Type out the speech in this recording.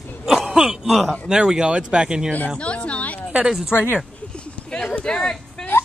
There we go. It's back in here now. No, it's not. Yeah, it is. It's right here. Derek, finish.